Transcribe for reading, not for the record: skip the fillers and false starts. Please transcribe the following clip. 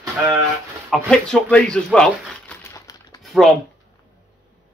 I picked up these as well from